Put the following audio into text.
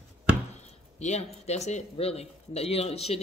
Yeah, that's it, really. You don't shouldn't.